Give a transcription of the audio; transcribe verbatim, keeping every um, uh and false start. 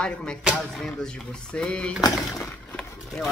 Como é que tá as vendas de vocês. Eu